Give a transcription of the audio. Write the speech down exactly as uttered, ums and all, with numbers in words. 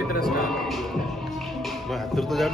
ମୋ ହାତରୁ ତ।